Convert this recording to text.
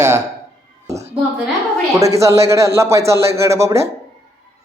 कुठं की चाललाय गड्या? लपाय चाललाय गड्या बाबड्या?